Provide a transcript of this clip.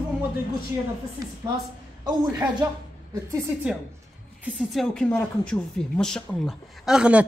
موديل غوتشي هذا في ال six places. أول حاجة ال tissu تاعو، ال tissu تاعو كيما راكم تشوفوا فيه ما شاء الله، أغلى.